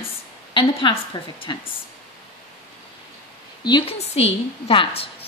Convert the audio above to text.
And the past perfect tense. You can see that